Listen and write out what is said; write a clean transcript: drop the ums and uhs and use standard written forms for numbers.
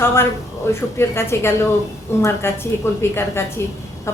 সবার ওই সুপ্রিয়র কাছে গেল, উমার কাছে, কল্পিকার কাছে।